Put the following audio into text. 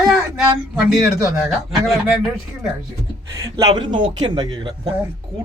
ഞാൻ വണ്ടീടെ അടുത്ത് വന്നേക്കാം, നിങ്ങൾ എന്നെ അന്വേഷിക്കേണ്ട ആവശ്യമില്ല. അല്ല, അവര് നോക്കി ഉണ്ടാക്കിയേക്കണേ.